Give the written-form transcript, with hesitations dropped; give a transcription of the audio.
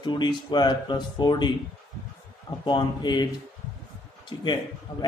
2d square plus 4d upon 8, ठीक है। अब।